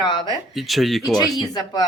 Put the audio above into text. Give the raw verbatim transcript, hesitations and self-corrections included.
Трави. І чаї класні. І чаї запарені.